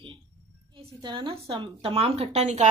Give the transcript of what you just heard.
इसी तरह ना तमाम खट्टा निकाल।